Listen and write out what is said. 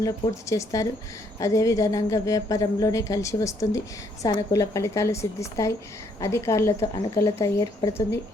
పూర్తి చేస్తారు. అదేవిధంగా వ్యాపారంలోనే కలిసి వస్తుంది. సానుకూల ఫలితాలు సిద్ధిస్తాయి. అధికారులతో అనుకూలత ఏర్పడుతుంది.